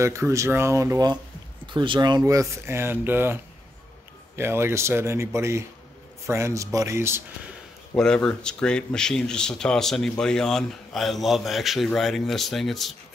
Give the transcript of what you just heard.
Cruise around with, and yeah, like I said, anybody, friends, buddies, whatever. It's a great machine just to toss anybody on. I love actually riding this thing. It's